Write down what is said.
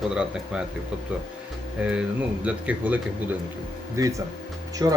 Квадратних метрів, тобто ну, для таких великих будинків. Дивіться, вчора.